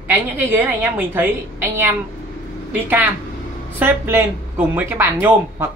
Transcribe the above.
Những cái ghế này nhá, mình thấy anh em đi cam xếp lên cùng với cái bàn nhôm hoặc.